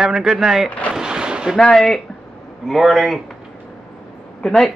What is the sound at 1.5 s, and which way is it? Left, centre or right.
Speech, centre.